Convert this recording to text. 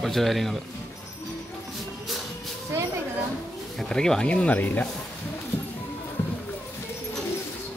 കുറച്ച് കാര്യങ്ങൾ. എത്രയ്ക്ക് വാങ്ങിയെന്നറിയില്ല.